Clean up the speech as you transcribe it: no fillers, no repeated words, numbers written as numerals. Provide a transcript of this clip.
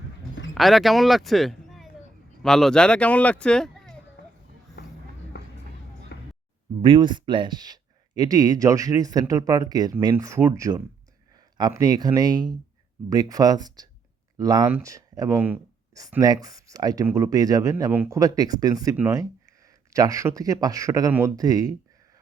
আয়রা কেমন লাগছে? ভালো। জায়রা কেমন লাগছে? ব্রিউ স্প্ল্যাশ, এটি জলসিঁড়ি সেন্ট্রাল পার্কের main food zone. আপনি এখানেই ব্রেকফাস্ট, লাঞ্চ এবং স্ন্যাক্স আইটেমগুলো পেয়ে যাবেন এবং খুব একটা এক্সপেন্সিভ নয়, 400 থেকে 500 টাকার মধ্যেই।